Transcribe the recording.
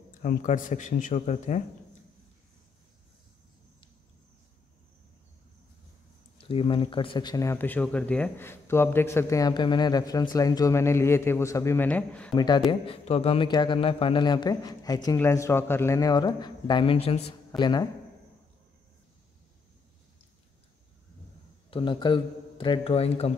हम cut section show करते हैं। तो ये मैंने कट सेक्शन यहाँ पे शो कर दिया है। तो आप देख सकते हैं यहाँ पे मैंने रेफरेंस लाइन जो मैंने लिए थे वो सभी मैंने मिटा दिए। तो अब हमें क्या करना है, फाइनल यहाँ पे hatching lines draw कर लेने और डायमेंशंस लेना है। तो नकल थ्रेड ड्राइंग।